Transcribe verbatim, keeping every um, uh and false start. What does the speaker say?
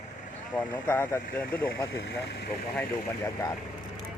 ก่อนหลวงตาจะเดินธุดงค์มาถึงนะผมก็ให้ดูบรรยากาศ